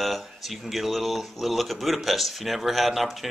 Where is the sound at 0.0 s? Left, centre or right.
Centre.